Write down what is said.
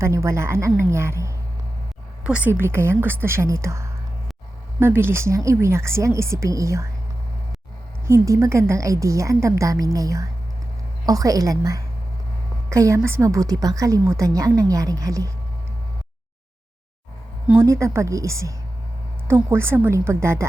Paniwalaan ang nangyari. Posible kayang gusto siya nito. Mabilis niyang iwinaksi ang isiping iyon. Hindi magandang idea ang damdamin ngayon o kailanman. Kaya mas mabuti pang kalimutan niya ang nangyaring halik. Ngunit ang pag-iisip tungkol sa muling pagdadaan